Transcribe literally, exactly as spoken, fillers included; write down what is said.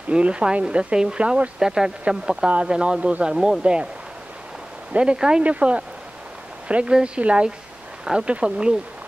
You will find the same flowers that are champakas and all those are more there. Then a kind of a fragrance she likes out of a glue.